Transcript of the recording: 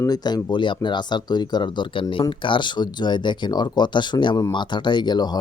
তো আমি বলি আপনার আচার তৈরি করার দরকার নেই। কার সহ্য হয় দেখেন, ওর কথা শুনে আমার মাথাটাই গেল।